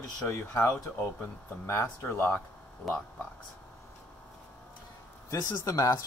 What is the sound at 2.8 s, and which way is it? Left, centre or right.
Speech, centre.